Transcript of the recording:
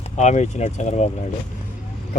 హామీ ఇచ్చినాడు చంద్రబాబు నాయుడు.